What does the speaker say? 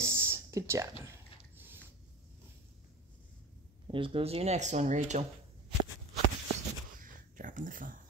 Good job. Here goes your next one, Rachel. Dropping the phone.